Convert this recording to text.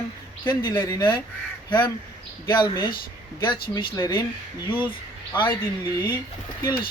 Kendilerine hem gelmiş geçmişlerin yüz aydınlığı.